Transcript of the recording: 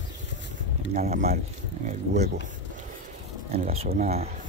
En Alamar, en el hueco, en la zona.